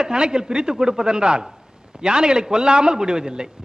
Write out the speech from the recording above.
கணக்கில் பிரித்து கொடுப்பதென்றால் யானைகளை கொல்லாமல் முடிவதில்லை.